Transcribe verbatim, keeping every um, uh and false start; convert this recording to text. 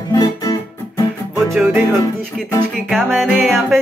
Od Jodyho knížky, tyčky, kameny a.